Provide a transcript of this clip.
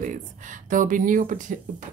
There will be new